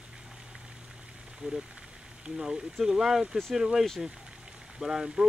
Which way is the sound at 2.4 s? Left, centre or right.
Centre.